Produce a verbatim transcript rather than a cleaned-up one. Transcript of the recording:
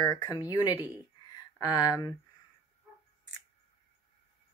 Community. Um,